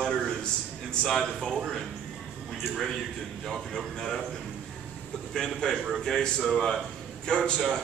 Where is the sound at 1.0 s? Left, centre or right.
Centre.